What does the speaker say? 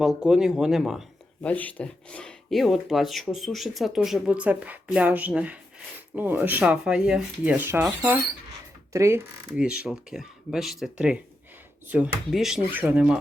Балкон його нема. Бачите? І от платічко сушиться теж, бо це пляжне. Ну, шафа є, є шафа, три вішалки. Бачите, три. Все, більш нічого нема.